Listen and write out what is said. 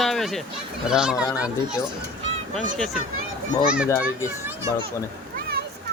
આવે છે. રાણો રાણા રીતે હો. પંચકેસરી. બહુ મજા આવી ગઈ છે બાળકોને.